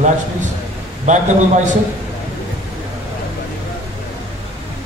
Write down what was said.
Relax, please. Back double bicep.